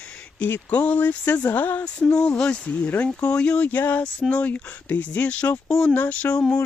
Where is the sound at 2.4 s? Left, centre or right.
Left.